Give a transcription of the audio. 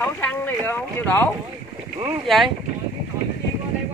Đổ xăng đi rồi không chịu đổ. Ừ, gì?